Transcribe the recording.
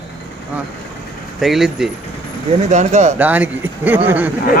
తగిలిద్ది. దేని దానికా? దానికి.